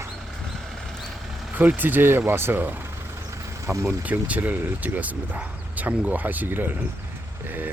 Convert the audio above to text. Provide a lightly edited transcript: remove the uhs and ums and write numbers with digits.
헐티재에 와서 한번 경치를 찍었습니다. 참고하시기를.